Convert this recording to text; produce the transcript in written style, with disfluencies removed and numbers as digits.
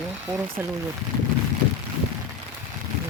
Puro saluyot.